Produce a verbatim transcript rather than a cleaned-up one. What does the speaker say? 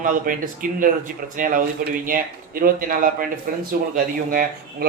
மூணாவது point, skin allergy பிரச்சனையால் அவதிப்படுவீங்க. இருபத்தி நாலாவது பாயிண்ட், ஃப்ரெண்ட்ஸ் உங்களுக்கு அதிகங்க. உங்களை.